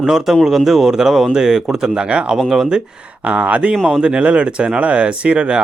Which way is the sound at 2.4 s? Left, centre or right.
Centre.